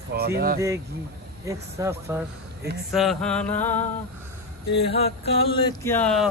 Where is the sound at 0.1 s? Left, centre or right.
Right.